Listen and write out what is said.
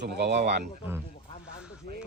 ส้มก็ว่าหวาน